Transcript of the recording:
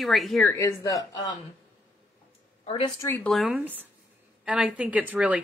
Right here is the Artistry Bloomz, and I think it's really